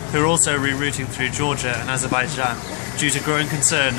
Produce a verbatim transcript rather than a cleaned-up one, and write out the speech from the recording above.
Who are also rerouting through Georgia and Azerbaijan due to growing concern.